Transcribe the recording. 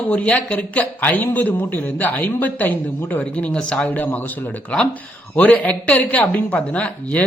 ஒரு ஏக்கருக்கு 50 மூட்டையிலிருந்து 55 மூட்டை வரைக்கும் நீங்கள் சாலிடாக மகசூல் எடுக்கலாம். ஒரு ஹெக்டருக்கு அப்படின்னு பார்த்தீங்கன்னா